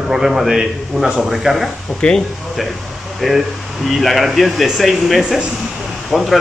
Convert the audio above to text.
Problema de una sobrecarga. Ok. Sí. Y la garantía es de 6 meses contra